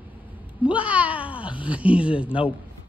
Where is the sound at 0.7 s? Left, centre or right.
Centre.